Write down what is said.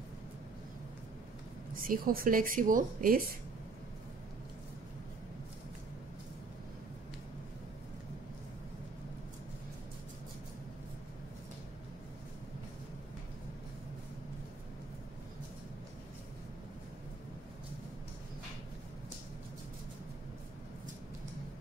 See how flexible it is?